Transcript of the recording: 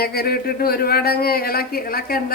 ഇട്ടിട്ട് ഒരുപാട് അങ്ങ് ഇളക്കണ്ട.